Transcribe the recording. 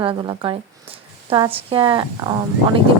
খেলাধুলা করে। তো আজকে অনেকদিন।